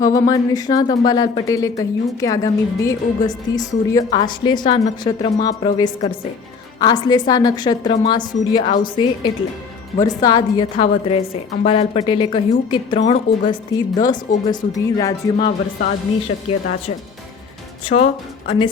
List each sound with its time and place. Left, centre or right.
0.0 s a woman's voice: centre
15.4 s speech: left
16.5 s a woman's voice: left